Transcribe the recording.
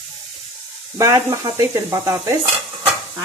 بعد ما حطيت البطاطس.